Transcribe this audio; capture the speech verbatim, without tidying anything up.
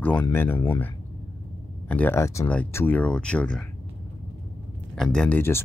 Grown men and women, and they're acting like two-year-old children. And then they just